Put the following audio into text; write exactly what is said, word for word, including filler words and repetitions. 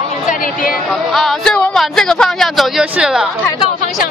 在那边。啊，所以我们往这个方向走就是了。凯道方向。